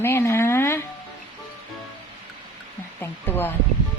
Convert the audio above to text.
แม่นะ แต่งตัว